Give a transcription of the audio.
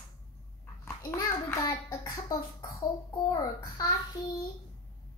And now we got a cup of cocoa or coffee.